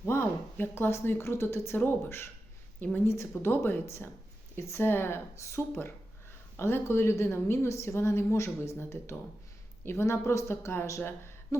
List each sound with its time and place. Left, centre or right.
0.0 s a woman's voice: left